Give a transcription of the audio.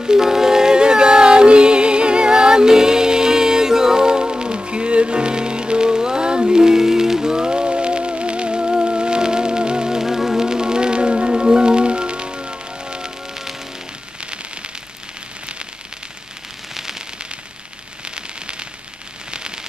Lega mi amigo, querido amigo.